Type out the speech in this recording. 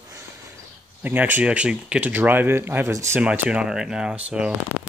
I can actually get to drive it. I have a semi-tune on it right now, so.